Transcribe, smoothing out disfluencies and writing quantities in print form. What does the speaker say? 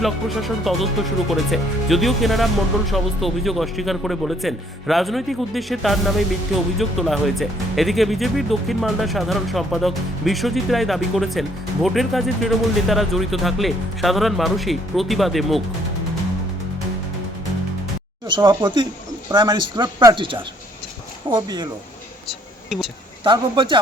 Block প্রশাসন তদন্ত শুরু করেছে। যদিও কেনারাম মণ্ডল সমস্ত অভিযোগ অস্বীকার করে বলেছেন, রাজনৈতিক উদ্দেশ্যে তার নামে মিথ্যে অভিযোগ তোলা হয়েছে। এদিকে বিজেপির দক্ষিণ মালদা সাধারণ সম্পাদক বিশ্বজিৎ রায় দাবি করেছেন, ভোটের কাজে তৃণমূল নেতারা জড়িত থাকলে সাধারণ মানুষই প্রতিবাদে মুখ। সভাপতি, প্রাইমারি স্কুলের প্যারা টিচার ও বিএলও। তারপর বলছে।